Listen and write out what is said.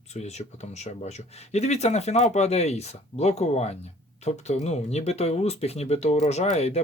Судячи по тому, що я бачу. І дивіться, на фінал падає Іса. Блокування. Тобто, ну, нібито успіх, нібито урожай, йде.